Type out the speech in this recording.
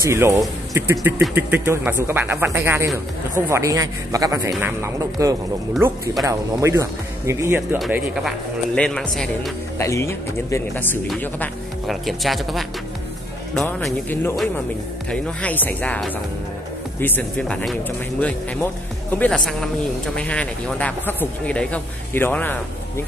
Chỉ lổ tịch tịch tịch tịch tịch tịch thôi, mặc dù các bạn đã vặn tay ga lên rồi nó không vọt đi ngay, mà các bạn phải làm nóng động cơ khoảng độ một lúc thì bắt đầu nó mới được. Những cái hiện tượng đấy thì các bạn lên mang xe đến đại lý nhé, để nhân viên người ta xử lý cho các bạn hoặc là kiểm tra cho các bạn. Đó là những cái lỗi mà mình thấy nó hay xảy ra ở dòng Vision phiên bản 2020, 21. Không biết là sang năm 2022 này thì Honda có khắc phục những cái đấy không? Thì đó là những